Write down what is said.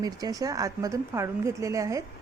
मिरच्या अशा आतमधून फाडून घेतलेल्या आहेत.